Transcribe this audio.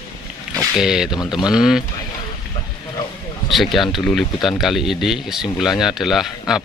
Oke teman-teman, sekian dulu liputan kali ini. Kesimpulannya adalah.